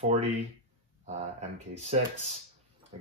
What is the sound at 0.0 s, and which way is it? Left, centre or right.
Speech, centre.